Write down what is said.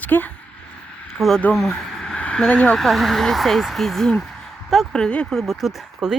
Коло дому. Ми на нього кажемо міліцейський дім. Так привикли, бо тут колись.